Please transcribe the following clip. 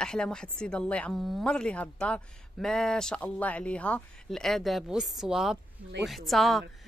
أحلام واحد السيدة الله يعمر ليها الدار، ما شاء الله عليها، الأدب والصواب وحتى.